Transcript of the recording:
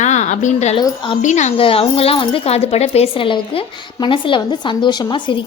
அப்படின்ற அளவுக்கு அப்படின்னு அங்கே அவங்கெல்லாம் வந்து காதுபட பேசுகிற அளவுக்கு மனசில் வந்து சந்தோஷமாக.